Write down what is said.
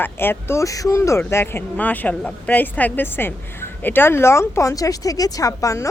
এত সুন্দর দেখেন মাশাল্লাহ, প্রাইস থাকবে সেম। এটা লং 50 থেকে 56।